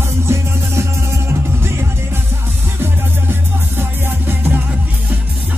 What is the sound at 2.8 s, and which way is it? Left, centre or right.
Music, right.